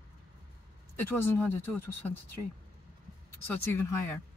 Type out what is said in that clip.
It wasn't 22, it was 23. So it's even higher.